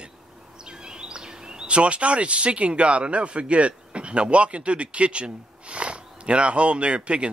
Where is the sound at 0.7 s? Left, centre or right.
Right.